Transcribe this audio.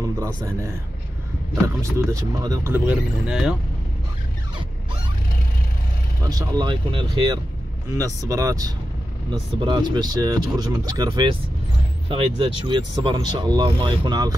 المدرسة هنايا، الطريق مسدودة تما، غادي نقلب غير من هنايا. فان شاء الله غيكون الخير. الناس صبرات، الناس صبرات باش تخرج من التكرفيس، فغيتزاد شوية الصبر ان شاء الله وما غيكون على.